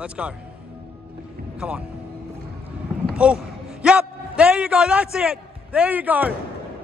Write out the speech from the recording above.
Let's go. Come on. Pull. Yep. There you go. That's it. There you go.